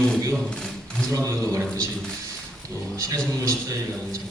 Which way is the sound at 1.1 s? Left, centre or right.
Right.